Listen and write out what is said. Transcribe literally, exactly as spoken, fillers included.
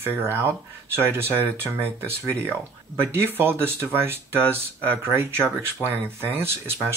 Figure out, so I decided to make this video. By default, this device does a great job explaining things, especially